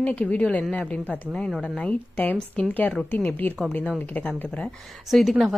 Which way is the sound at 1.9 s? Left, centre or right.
Left.